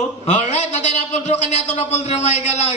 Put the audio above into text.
Alright, natay raffle draw kaniya to raffle draw mga higala.